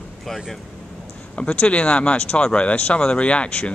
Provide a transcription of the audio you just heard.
Play again. And particularly in that match tiebreak, there, some of the reactions.